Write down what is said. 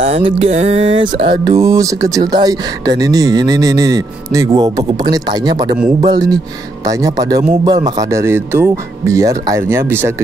Banget guys, aduh sekecil tai. Dan ini nih gua obek-obek ini tainya pada mubal, ini tainya pada mubal. Maka dari itu biar airnya bisa ke